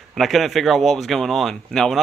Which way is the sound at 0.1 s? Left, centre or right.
Centre.